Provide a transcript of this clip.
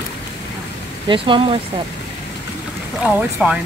There's one more step. Oh, it's fine.